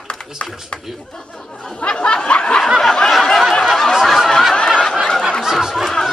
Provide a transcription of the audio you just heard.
This chair's for you. You're so sweet.